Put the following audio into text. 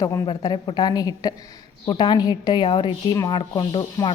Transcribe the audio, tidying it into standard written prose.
ತೊಗೊಂಡು ಬರ್ತಾರೆ. ಪುಟಾಣಿ ಹಿಟ್ಟು ಯಾವ ರೀತಿ ಮಾಡಿಕೊಂಡು.